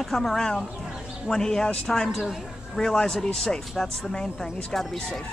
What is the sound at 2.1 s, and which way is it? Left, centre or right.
Speech, centre.